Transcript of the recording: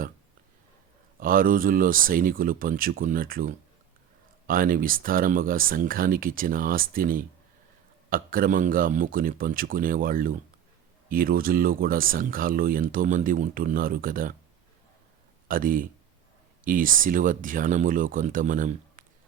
ఆ రోజుల్లో సైనికులు పంచుకున్నట్లు ఆయన విస్తారముగా సంఘానికిచ్చిన ఆస్తిని అక్రమంగా అమ్ముకుని పంచుకునేవాళ్ళు ఈ రోజుల్లో కూడా సంఘాల్లో ఎంతోమంది ఉంటున్నారు కదా. అది ఈ శిలువ ధ్యానములో కొంత మనం.